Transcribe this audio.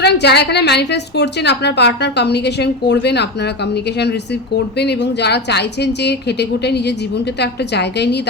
সুতরাং যারা এখানে ম্যানিফেস্ট করছেন, আপনার পার্টনার কমিউনিকেশন করবেন, আপনারা কমিউনিকেশন রিসিভ করবেন। এবং যারা চাইছেন যে খেটে খুটে নিজের জীবনকে তো একটা জায়গায় নিয়ে